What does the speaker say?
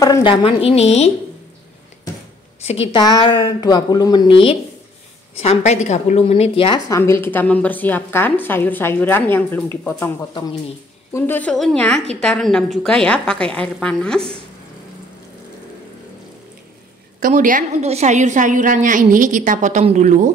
Perendaman ini sekitar 20 menit sampai 30 menit ya, sambil kita mempersiapkan sayur-sayuran yang belum dipotong-potong ini. Untuk suunnya kita rendam juga ya pakai air panas. Kemudian untuk sayur-sayurannya ini kita potong dulu.